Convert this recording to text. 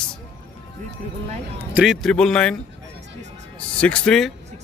3999 63.